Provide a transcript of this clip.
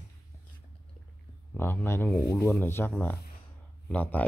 Là hôm nay nó ngủ luôn thì chắc là tại.